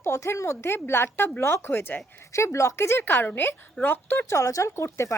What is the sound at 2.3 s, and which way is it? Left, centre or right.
Speech, left.